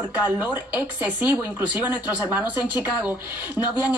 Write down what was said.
Calor excesivo, inclusive nuestros hermanos en Chicago no habían